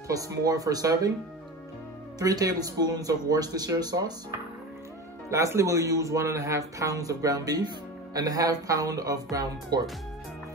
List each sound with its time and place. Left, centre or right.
0.1 s speech: centre
2.1 s speech: centre
5.3 s speech: centre